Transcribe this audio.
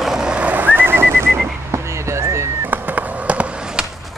Gned.